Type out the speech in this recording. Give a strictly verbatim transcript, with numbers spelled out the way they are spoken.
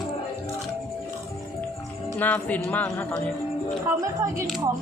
น่าฟินมากนะคะตอนนี้ เขาไม่ค่อยกินของ